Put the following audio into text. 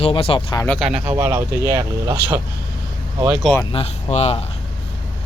ทรมาสอบถามแล้วกันนะครับ ว่าเราจะแยกหรือเราจะ เอาไว้ก่อนนะว่า